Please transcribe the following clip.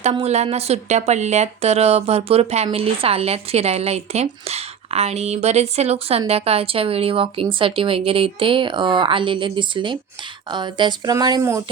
आता मुलांना सुट्ट्या पडल्यात तर भरपूर फॅमिलीज आल्यात फिरायला इथे आणि बरेचसे लोक संध्याकाळच्या वेळी वॉकिंगसाठी वगैरे इथे आलेले दिसले. त्याचप्रमाणे मोठे.